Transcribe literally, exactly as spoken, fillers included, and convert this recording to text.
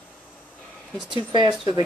He's too fast for the